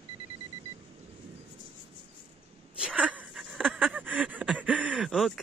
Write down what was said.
Ja. Okay.